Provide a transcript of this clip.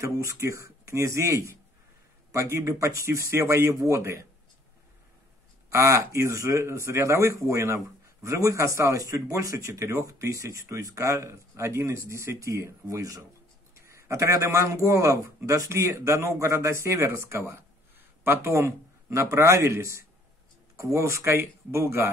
Русских князей погибли почти все воеводы, а из рядовых воинов в живых осталось чуть больше 4000, то есть один из 10 выжил. Отряды монголов дошли до Новгорода Северского, потом направились к Волжской Булгарии.